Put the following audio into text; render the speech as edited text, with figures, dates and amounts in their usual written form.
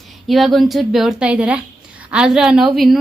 ಇವಾಗ ಒಂಚೂರು ಬೆವರ್ತಾ ಇದ್ದಾರೆ, ಆದರೆ ಆ ನೋವು ಇನ್ನೂ.